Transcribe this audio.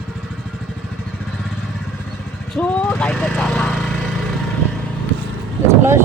চো গাড়িটা চালা। চলো।